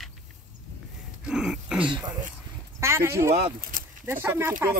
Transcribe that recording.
Fica de lado. Deixa eu me afastar.